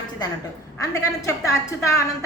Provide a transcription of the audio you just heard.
మంచిది అన్నట్టు. అందుకని చెప్తే అచ్యుత అనంత.